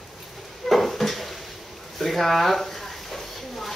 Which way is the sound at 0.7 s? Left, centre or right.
Centre.